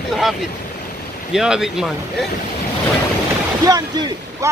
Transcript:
Still have it. You have it, man. Eh? Yankee.